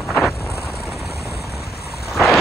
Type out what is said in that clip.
(no speech)